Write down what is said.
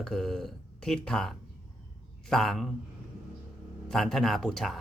คือทิฏฐ สัง สันทนาปุจฉา